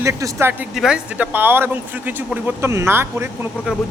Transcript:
Electrostatic device, যেটা পাওয়ার এবং frequency পরিবর্তন না করে কোনো প্রকার।